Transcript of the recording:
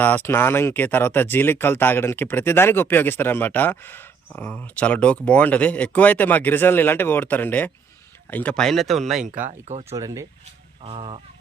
స్నానంకి, తర్వాత జీలికలు తాగడానికి, ప్రతిదానికి ఉపయోగిస్తారనమాట. చాలా డోకు బాగుంటుంది. ఎక్కువైతే మా గిరిజనులు ఇలాంటివి వాడతారండి. ఇంకా పైన అయితే ఉన్నాయి. ఇంకా ఇకో చూడండి.